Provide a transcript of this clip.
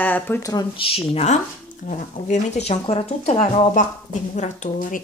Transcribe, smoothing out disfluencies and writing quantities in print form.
Poltroncina. Allora, ovviamente c'è ancora tutta la roba dei muratori.